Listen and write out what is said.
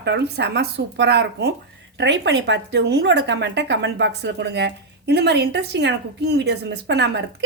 சாப்பிட்டாலும் செம சூப்பராக இருக்கும். ட்ரை பண்ணி பார்த்துட்டு உங்களோட கமெண்ட்டை கமெண்ட் பாக்ஸில் கொடுங்க. இந்த மாதிரி இன்ட்ரெஸ்டிங்கான குக்கிங் வீடியோஸை மிஸ் பண்ணாமல் இருக்கிறதுக்கு.